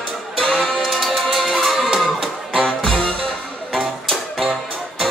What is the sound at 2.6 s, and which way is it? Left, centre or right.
Music, centre.